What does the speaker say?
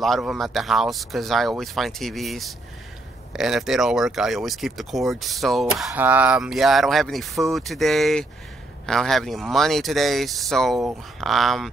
Lot of them at the house because I always find TVs, and if they don't work, I always keep the cords. So yeah, I don't have any food today. I don't have any money today. So.